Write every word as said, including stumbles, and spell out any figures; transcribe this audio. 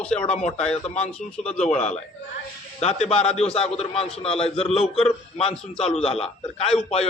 एवढा मोठा आहे, आता मान्सून सुद्धा जवळ आलाय. दहा ते बारा दिवस अगोदर मान्सून आलाय. जर लवकर मान्सून चालू झाला तर काय उपाय?